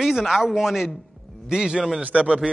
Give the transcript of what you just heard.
Reason I wanted these gentlemen to step up here.